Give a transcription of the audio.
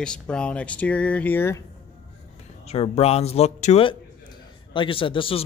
Nice brown exterior here. Sort of bronze look to it. Like I said, this was